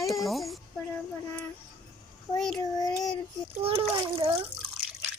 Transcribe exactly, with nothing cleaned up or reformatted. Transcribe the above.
எடுத்துக்கணும். போயிரு போடுவாங்க.